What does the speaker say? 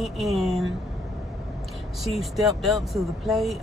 And she stepped up to the plate.